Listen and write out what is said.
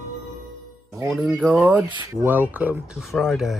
Morning, Gorge. Welcome to Friday.